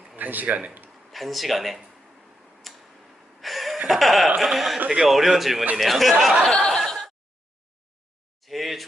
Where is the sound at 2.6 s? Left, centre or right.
Centre.